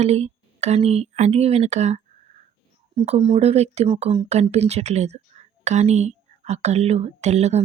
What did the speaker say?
కానీ అన్వి వెనక ఇంకో మూడో వ్యక్తి ముఖం కనిపించట్లేదు. కానీ ఆ కళ్ళు తెల్లగా.